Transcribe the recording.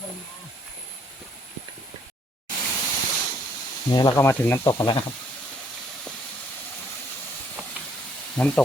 นี่เราก็มาถึงน้ำตกกันแล้วนะครับ น้ำตก